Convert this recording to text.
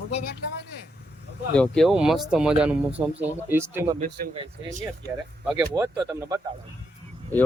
જો કેવું મસ્ત મજાનું મોસમ છે. ઈસ્ટીમાં બેસ્ટીમાં કઈ છે નહીં અત્યારે, બાકી હોત તો તમને બતાવો.